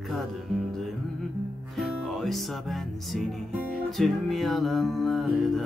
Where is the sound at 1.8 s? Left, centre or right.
Centre.